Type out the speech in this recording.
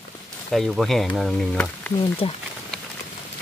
ไคอยู่บ่แห้งเนาะน้องหนึ่งเนาะ แม่นจ้ะ